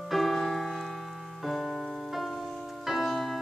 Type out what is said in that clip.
(no speech)